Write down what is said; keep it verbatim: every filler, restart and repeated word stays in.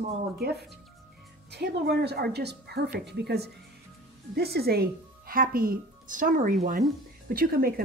Small gift. Table runners are just perfect because this is a happy summery one, but you can make them.